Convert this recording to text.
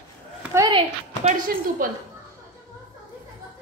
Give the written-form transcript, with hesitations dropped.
होय रे, पडशील तू पण.